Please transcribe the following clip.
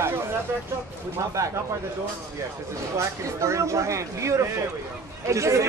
That backdrop? Not back. Not by the door? Yeah, because it's black and Just a little more beautiful. There we go. And just